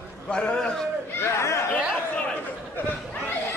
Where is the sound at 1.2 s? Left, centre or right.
Left.